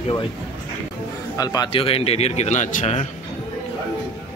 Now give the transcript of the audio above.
भाई अल्पातियो का इंटीरियर कितना अच्छा है।